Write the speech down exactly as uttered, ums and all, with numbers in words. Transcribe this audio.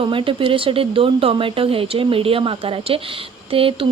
Tomato प्युरीसाठी दोन tomato घ्यायचे medium आकाराचे. ते तुम.